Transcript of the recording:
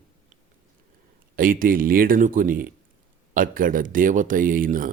అయితే లేడనుకొని అక్కడ దేవత అయిన